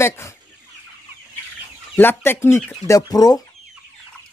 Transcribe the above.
Avec la technique des pros.